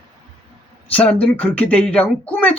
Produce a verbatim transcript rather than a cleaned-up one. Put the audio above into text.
사람들은 그렇게 되리라고는 꿈에도.